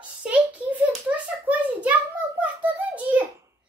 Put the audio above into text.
Sei que inventou essa coisa de arrumar o quarto todo dia.